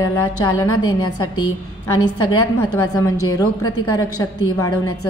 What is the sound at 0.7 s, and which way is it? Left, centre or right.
Speech, centre.